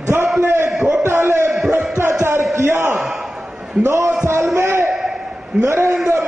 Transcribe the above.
घपले घोटाले भ्रष्टाचार किया। 9 साल में नरेंद्र।